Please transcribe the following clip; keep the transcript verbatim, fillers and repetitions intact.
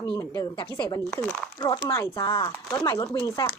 มีเหมือนเดิมแต่พิเศษวันนี้คือรสใหม่จ้ารสใหม่รสวิงแซ่บ